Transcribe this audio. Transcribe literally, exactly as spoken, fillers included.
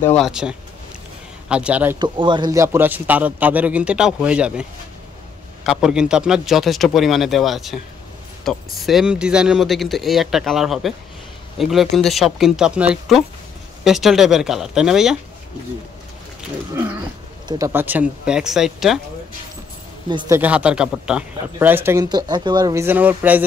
দেওয়া আছে। আর যারা একটু ওভার হেলদি আপুর আছেন তারা তাদেরও কিন্তু এটা হয়ে যাবে। কাপড় কিন্তু আপনার যথেষ্ট পরিমাণে দেওয়া আছে। তো সেম ডিজাইনের মধ্যে কিন্তু এই একটা কালার হবে। এগুলো কিন্তু সব কিন্তু আপনার একটু পেস্টেল টাইপের কালার, তাই না ভাইয়া? জি। তো এটা পাচ্ছেন ব্যাক সাইডটা, নিচ থেকে হাতার কাপড়টা। আর প্রাইসটা কিন্তু একেবারে রিজনেবল প্রাইসে।